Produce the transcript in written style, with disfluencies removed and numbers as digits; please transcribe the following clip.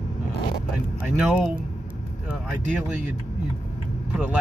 I know ideally you'd put a